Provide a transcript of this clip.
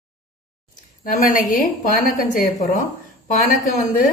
நம்ம இன்னைக்கு பானகம் செய்ய போகிறோம். பானகம் வந்து